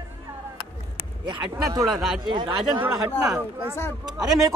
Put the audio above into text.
ये हटना थोड़ा, राजन थोड़ा हटना। अरे मेरे को।